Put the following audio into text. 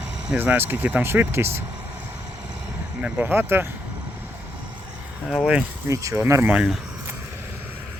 Не знаю, скільки там швидкість. Небагато. Але нічого, нормально.